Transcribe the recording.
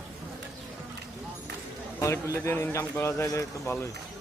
অনেক করলে দিন ইনকাম করা যায় তো ভালোই।